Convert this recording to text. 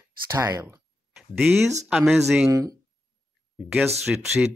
style. This amazing guest retreat.